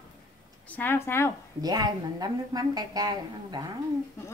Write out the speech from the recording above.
Sao sao? Dai mình đấm nước mắm cay cay ăn đã.